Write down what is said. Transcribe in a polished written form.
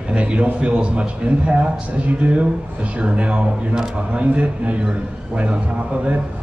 And that you don't feel as much impacts as you do, because you're not behind it, now you're right on top of it.